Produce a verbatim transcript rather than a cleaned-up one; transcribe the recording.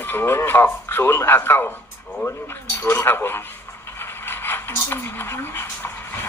ศูนย์ ออกศูนย์อ่ะเก้า ศูนย์ ศูนย์ครับผม